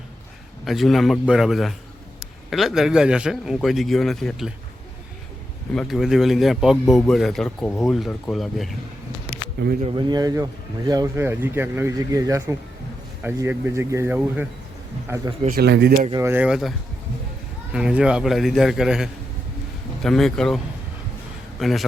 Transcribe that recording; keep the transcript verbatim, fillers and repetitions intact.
આ જૂના મકબરા બધા, એટલે દરગાહ જ હશે, હું કોઈ દી ગયો નથી એટલે. બાકી બધી વેલી ત્યાં પગ બહુ બળે, તડકો, ભૂલ તડકો લાગે છે. તો મિત્રો, બની આવજો, મજા આવશે. હજી ક્યાંક નવી જગ્યાએ જાશું, હજી એક બે જગ્યાએ જવું છે. આ તો સ્પેશિયલ અહીં દીદાર કરવા જ આવ્યા હતા. અને જો આપણા દીદાર કરે છે, તમે કરો અને.